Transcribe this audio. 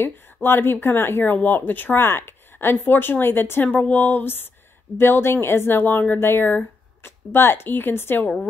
A lot of people come out here and walk the track. Unfortunately, the Timberwolves building is no longer there, but you can still